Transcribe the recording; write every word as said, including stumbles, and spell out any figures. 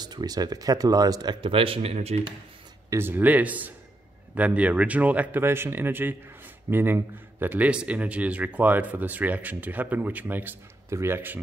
We say the catalyzed activation energy is less than the original activation energy, meaning that less energy is required for this reaction to happen, which makes the reaction.